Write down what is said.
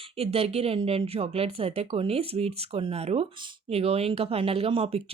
ఇద్దరికి రెండు రెండు చాక్లెట్స్ అయితే కొని స్వీట్స్ కొన్నారు. ఇగో ఇంకా ఫైనల్గా మా పిక్చర్.